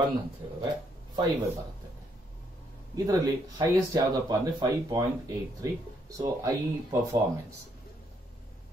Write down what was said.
1 ಅಂತ ಹೇಳಿದ್ರೆ 5 ಬರುತ್ತೆ. ಇದರಲ್ಲಿ ಹೈಯೆಸ್ಟ್ ಯಾವ್ದಪ್ಪ ಅಂದ್ರೆ 5.83. So high performance.